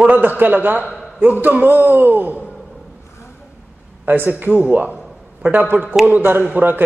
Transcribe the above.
थोड़ा धक्का लगा, एकदम ओ, ऐसे क्यों हुआ? फटाफट कौन उदाहरण पूरा?